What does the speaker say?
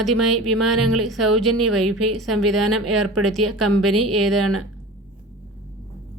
ആദ്യമായി വിമാനങ്ങളിൽ സൗജന്യ വൈഫൈ സംവിധാനം ഏർപ്പെടുത്തിയ കമ്പനി ഏതാണ്?